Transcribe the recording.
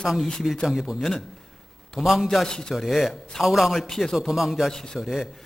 21장에 보면은 도망자 시절에, 사울왕을 피해서 도망자 시절에